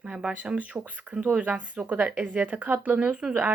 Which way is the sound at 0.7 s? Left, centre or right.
Right.